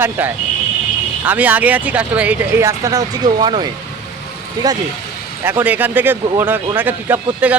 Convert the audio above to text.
এখানটায় আমি আগে আছি, কাস্টমার। এই রাস্তাটা হচ্ছে কি ওয়ান ওয়ে, ঠিক আছে? এখন এখান থেকে ওনাকে পিক আপ করতে গেল।